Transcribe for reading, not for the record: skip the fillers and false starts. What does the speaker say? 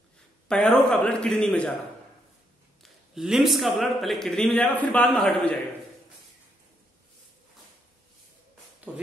पैरों का blood kidney में जा रहा, लिम्स का ब्लड पहले किडनी में जाएगा, फिर बाद में हार्ट में जाएगा। तो।